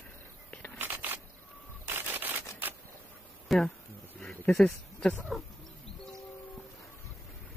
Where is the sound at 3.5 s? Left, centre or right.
Centre.